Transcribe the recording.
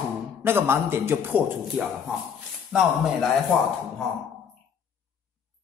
图，那个盲点就破除掉了哈。那我们也来画图哈。